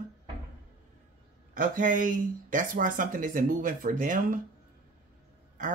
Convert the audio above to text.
Okay, that's why something isn't moving for them. All